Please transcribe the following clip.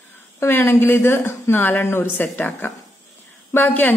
അപ്പൊ വേണമെങ്കിൽ ഇത് 4 എണ്ണം ഒരു സെറ്റാക്കാം. ബാക്കി